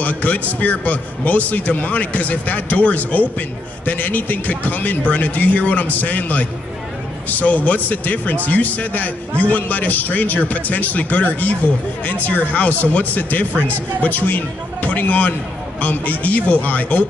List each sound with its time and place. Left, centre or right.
0.0 s a man's voice: left